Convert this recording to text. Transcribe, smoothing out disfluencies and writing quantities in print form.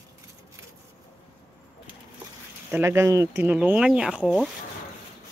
Talagang tinulungan niya ako.